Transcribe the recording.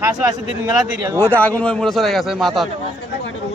ও তো আগুন ওই মুড়ে চলে গেছে মাথা।